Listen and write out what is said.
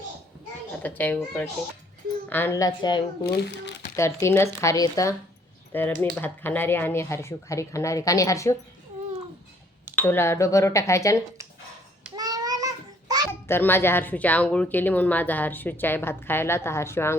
आता चाय उकळते. आणला चाय उकळून, तर तीनच खारी येतं. तर मी भात खाणारी आणि हर्षू खारी खाणारी का नाही? हर्षू, तुला डोबरोट्या खायच्या ना? तर माझ्या हर्षूची आंघोळ केली म्हणून माझा हर्षू चाय भात खायला. तर हर्षू.